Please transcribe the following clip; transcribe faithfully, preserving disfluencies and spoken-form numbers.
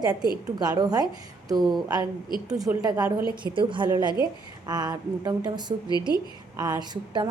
যাতে একটু গাঢ় হয়। তো আর একটু ঝোলটা গাঢ় হলে খেতেও ভালো লাগে। আর মোটামুটি আমার স্যুপ রেডি। আর স্যুপটা আমার।